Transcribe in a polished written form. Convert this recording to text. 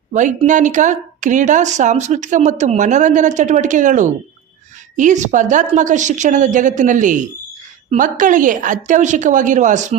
ವೈಜ್ಞಾನಿಕ, ಕ್ರೀಡಾ, ಸಾಂಸ್ಕೃತಿಕ ಮತ್ತು ಮನರಂಜನಾ ಚಟುವಟಿಕೆಗಳು. ಈ ಸ್ಪರ್ಧಾತ್ಮಕ ಶಿಕ್ಷಣದ ಜಗತ್ತಿನಲ್ಲಿ ಮಕ್ಕಳಿಗೆ ಅತ್ಯವಶ್ಯಕವಾಗಿರುವ.